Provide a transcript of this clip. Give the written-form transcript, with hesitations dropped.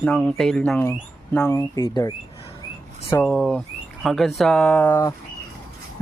Ng tail ng feeder. So hanggang sa